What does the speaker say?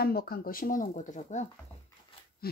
삽목한 거 심어 놓은 거더라고요.